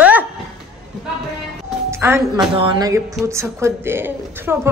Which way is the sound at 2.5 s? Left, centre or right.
Right.